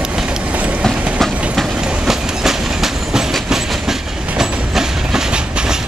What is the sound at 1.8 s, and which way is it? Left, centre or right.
Train, centre.